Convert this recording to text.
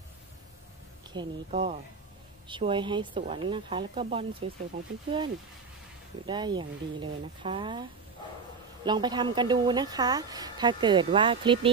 แค่นี้ก็ ช่วยให้สวนนะคะ แล้วก็บอนสวยๆของเพื่อนๆ อยู่ได้อย่างดีเลยนะคะ ลองไปทำกันดูนะคะ ถ้าเกิดว่าคลิปนี้